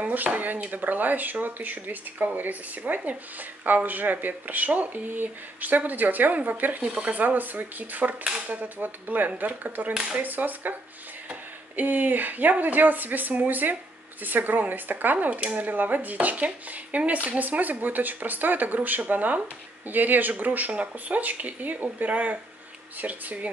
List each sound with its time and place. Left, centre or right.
0.0 s speech: right
6.9 s speech: right
7.2 s speech: right